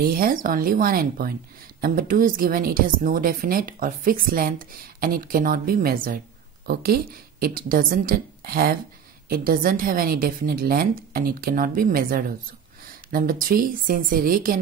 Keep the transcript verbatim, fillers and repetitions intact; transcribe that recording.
Ray has only one endpoint. Number two is given, it has no definite or fixed length and it cannot be measured. Okay, it doesn't have it doesn't have any definite length and it cannot be measured also. Number three, since a ray can